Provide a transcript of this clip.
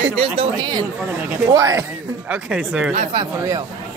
There's no hand. What? Okay, sir. I'm fine for real.